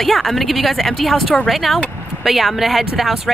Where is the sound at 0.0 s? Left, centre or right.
Centre.